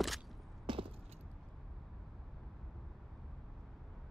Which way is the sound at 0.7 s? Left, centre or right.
Right.